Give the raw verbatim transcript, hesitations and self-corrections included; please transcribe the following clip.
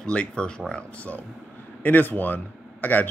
Late first round. So in this one, I got